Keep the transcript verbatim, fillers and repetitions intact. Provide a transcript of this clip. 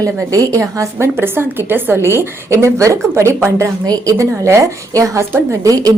வந்து என் ஹஸ்பண்ட் பிரசாந்த் கிட்ட சொல்லி என்ன வெறுக்கும்படி பண்றாங்க. இதனால என் ஹஸ்பண்ட் வந்து.